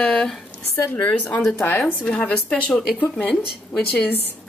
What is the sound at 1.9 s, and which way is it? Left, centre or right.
Speech, left.